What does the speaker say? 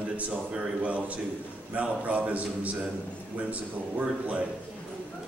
Itself very well to malapropisms and whimsical wordplay.